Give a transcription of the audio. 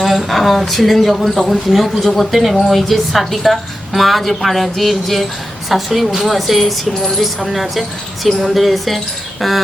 ছিলেন যখন, তখন তিনিও পুজো করতেন। এবং ওই যে সাধিকা মা, যে পাঁড়াজির যে শাশুড়ি, উনিও এসে শিব মন্দির সামনে আছে, শিব মন্দিরে এসে।